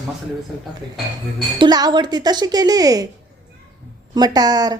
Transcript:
मसाले बिसाले टाकले का वेगवेगळे? तुला आवडती तशी केली. मटार.